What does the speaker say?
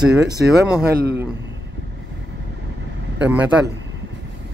Si vemos el metal.